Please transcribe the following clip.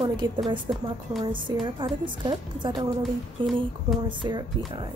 Want to get the rest of my corn syrup out of this cup because I don't want to leave any corn syrup behind.